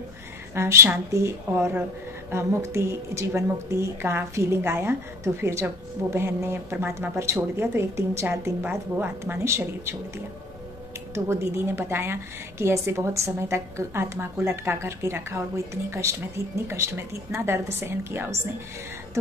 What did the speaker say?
शांति और मुक्ति, जीवन मुक्ति का फीलिंग आया। तो फिर जब वो बहन ने परमात्मा पर छोड़ दिया तो एक 3-4 दिन बाद वो आत्मा ने शरीर छोड़ दिया। तो वो दीदी ने बताया कि ऐसे बहुत समय तक आत्मा को लटका करके रखा और वो इतनी कष्ट में थी, इतनी कष्ट में थी, इतना दर्द सहन किया उसने। तो।